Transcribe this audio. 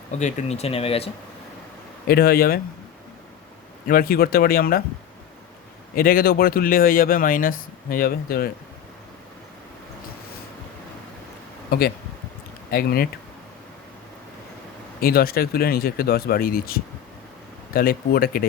ওকে, একটু নিচে নেমে গেছে, এটা হয়ে যাবে। এবার কী করতে পারি আমরা? এটাকে তো উপরে তুললে হয়ে যাবে, মাইনাস হয়ে যাবে তো। ওকে, এক মিনিট, এই 10টাকে তুলে নিচে একটা 10 বাড়িয়ে দিচ্ছি, তাহলে পুরোটা কেটে।